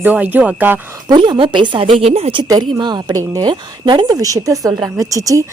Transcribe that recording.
ஐயோ அக்கா புரியாம பேசாதே, என்ன ஆச்சு தெரியுமா அப்படின்னு நடந்த விஷயத்த சொல்றாங்க. சிச்சி.